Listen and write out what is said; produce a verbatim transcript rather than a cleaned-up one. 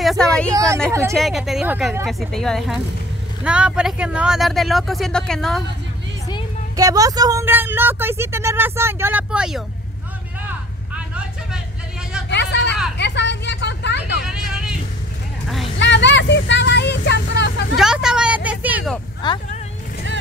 Yo estaba ahí cuando escuché que te dijo que, que si te iba a dejar. No, pero es que no, andar de loco siento que no. Sí, que vos sos un gran loco y sí tenés razón, yo la apoyo. No, mira, anoche me, le dije yo te esa, esa venía contando. Vení, vení, vení. La Bessie estaba ahí, chambrosa. ¿No? Yo estaba de testigo. ¿Ah?